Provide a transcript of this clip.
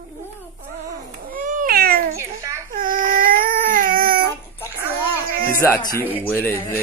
其实阿奇有的咧，这个。